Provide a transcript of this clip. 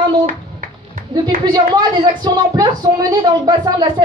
Un mot. Depuis plusieurs mois, des actions d'ampleur sont menées dans le bassin de la Seine.